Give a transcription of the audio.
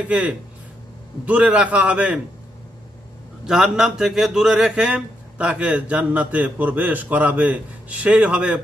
থেকে দূরে রাখা হবে, জাহান্নাম থেকে দূরে রেখে তাকে জান্নাতে প্রবেশ করাবে। সেই হবে।